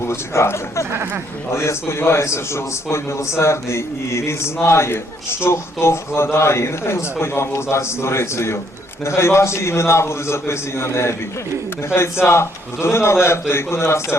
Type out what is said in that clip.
Було чекати. Але я сподіваюся, що Господь милосердний і Він знає, що хто вкладає. І нехай Господь вам воздасть сторицею. Нехай ваші імена будуть записані на небі. Нехай ця вдовина лепта, яку не раз ця